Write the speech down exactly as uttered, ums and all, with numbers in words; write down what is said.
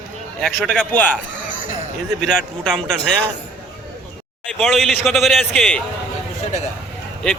একশো টাকা পোয়া। এই যে বিরাট মোটা মোটা ঝায়া। এই বড় ইলিশ কত করে আজকে? টাকা।